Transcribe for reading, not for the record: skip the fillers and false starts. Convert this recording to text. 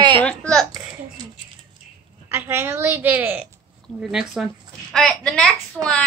Look. I finally did it. The next one. Alright, the next one.